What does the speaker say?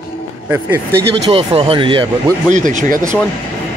If they give it to her for 100, yeah, but what do you think? Should we get this one?